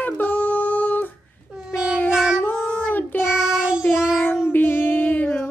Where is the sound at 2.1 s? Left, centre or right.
Centre.